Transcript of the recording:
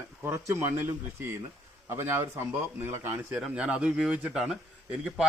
കുറച്ച് മണ്ണിലും കൃഷി ചെയ്യുന്നത്. അപ്പോൾ ഞാൻ ഒരു സംഭവം നിങ്ങളെ കാണിച്ചു തരാം. ഞാൻ അത് ഉപയോഗിച്ചിട്ടാണ് എനിക്ക്.